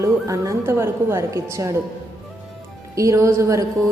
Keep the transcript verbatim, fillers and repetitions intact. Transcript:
అన్నంత వరకు వారికి ఇచ్చాడు. ఈ రోజు వరకు.